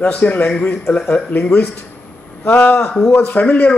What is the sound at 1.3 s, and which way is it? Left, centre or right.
A man's voice, left.